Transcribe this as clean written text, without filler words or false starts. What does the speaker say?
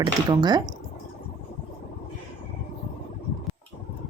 படுத்திக்கோங்க.